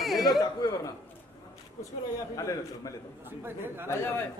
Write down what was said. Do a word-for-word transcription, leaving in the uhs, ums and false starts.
ले लो चाकू है वरना। उसको लो या फिर। हाँ, ले लो, चलो मैं लेता हूँ।